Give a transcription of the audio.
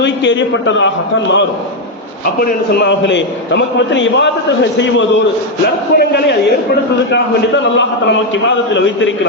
தூக்கி எறியப்பட்டதாகத்தான் மாறும். அப்படி என்று சொன்னார்களே, நமக்கு மத்தியில் இபாதத்துகளை செய்வதோடு நற்குணங்களை அது ஏற்படுத்துவதற்காக வேண்டித்தான் அல்லாஹ் நமக்கு இபாதத்தில் வைத்திருக்கிறான்.